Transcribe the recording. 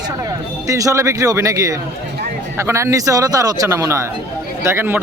300 হলে বিক্রি হবে নাকি? এখন এর নিচে হলে তো আর হচ্ছে না মনে হয়। দেখেন।